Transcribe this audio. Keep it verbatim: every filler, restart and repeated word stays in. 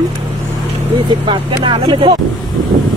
มีสิบบาทก็นานแล้วไม่ใช่